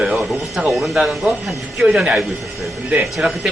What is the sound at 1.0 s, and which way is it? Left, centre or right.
A man's voice, centre.